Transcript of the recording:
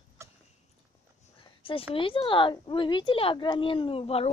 Кстати, вы видели огроменную ворону?